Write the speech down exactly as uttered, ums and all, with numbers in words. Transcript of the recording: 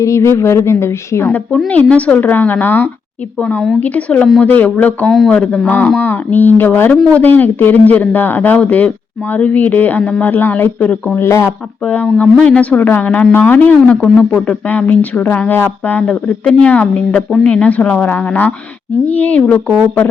தெரியவே வருது இந்த விஷயம். அந்த பொண்ணு என்ன சொல்கிறாங்கன்னா, இப்போ நான் உன்கிட்ட சொல்லும் போதே எவ்வளோ கோவம் வருதுமா, ஆமா நீ இங்கே வரும்போதே எனக்கு தெரிஞ்சிருந்தா, அதாவது மறுவீடு அந்த மாதிரிலாம் அழைப்பு இருக்கும்ல. அப்போ அவங்க அம்மா என்ன சொல்கிறாங்கன்னா, நானே அவனை கொன்று போட்டிருப்பேன் அப்படின்னு சொல்கிறாங்க. அப்போ அந்த ரித்தன்யா அப்படின்ற பொண்ணு என்ன சொல்ல வராங்கன்னா, நீ ஏன் இவ்வளோ கோவப்படுற?